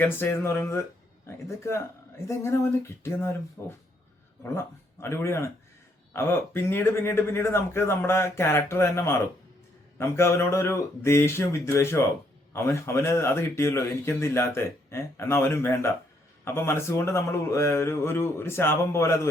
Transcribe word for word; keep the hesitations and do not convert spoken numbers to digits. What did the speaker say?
Stage എന്ന് പറയുന്നത് ഇതൊക്കെ ഇതെങ്ങനെ അവന് കിട്ടിയെന്നാലും ഓ കൊള്ളാം, അടിപൊളിയാണ്. അപ്പൊ പിന്നീട് പിന്നീട് പിന്നീട് നമുക്ക് നമ്മുടെ ക്യാരക്ടർ തന്നെ മാറും. നമുക്ക് അവനോടൊരു ദേഷ്യവും വിദ്വേഷവും ആവും. അവൻ അവന് അത് കിട്ടിയല്ലോ, എനിക്കെന്തില്ലാത്തേ, ഏഹ് എന്നാ അവനും വേണ്ട. അപ്പൊ മനസ്സുകൊണ്ട് നമ്മൾ ഒരു ഒരു ഒരു ശാപം പോലെ അത്.